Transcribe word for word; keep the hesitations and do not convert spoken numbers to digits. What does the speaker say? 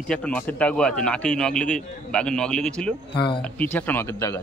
পিঠে একটা নখের দাগও আছে, নাকেই নখ লেগে, বাঘের নখ লেগেছিল। হ্যাঁ। আর পিঠে একটা নখের দাগ আছে।